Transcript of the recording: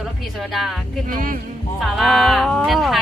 รพีโสดาขึ้นตรงศาลาเรือนไทย